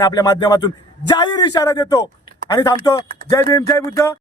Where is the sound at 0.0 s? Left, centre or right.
Centre.